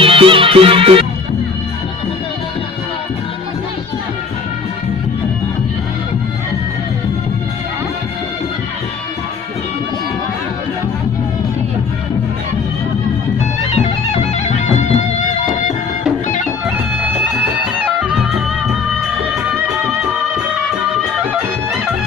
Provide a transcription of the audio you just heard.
(no speech)